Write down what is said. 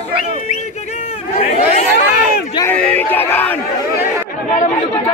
Jai Jagan.